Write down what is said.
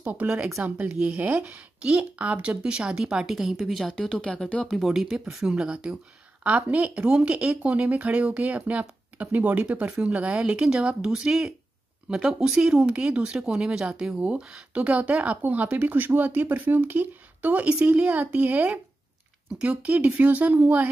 Popular example ये है कि आप जब भी शादी पार्टी कहीं पे भी जाते हो तो क्या करते हो, अपनी बॉडी पे परफ्यूम लगाते हो। आपने रूम के एक कोने में खड़े होके अपनी बॉडी पे परफ्यूम लगाया, लेकिन जब आप दूसरे मतलब उसी रूम के दूसरे कोने में जाते हो तो क्या होता है, आपको वहां पे भी खुशबू आती है परफ्यूम की। तो वो इसीलिए आती है क्योंकि डिफ्यूज़न हुआ है।